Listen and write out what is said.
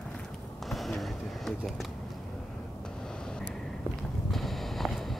Yeah, right there. Right there.